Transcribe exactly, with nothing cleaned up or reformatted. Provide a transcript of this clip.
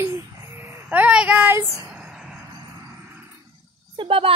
Alright, guys. So bye-bye.